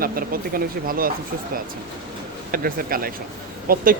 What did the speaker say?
আপনারা প্রত্যেক অনেক বেশি ভালো আছেন, সুস্থ আছেন। ড্রেসের কালেকশন প্রত্যেক।